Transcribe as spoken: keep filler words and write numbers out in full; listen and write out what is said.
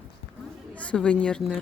Сувенірний.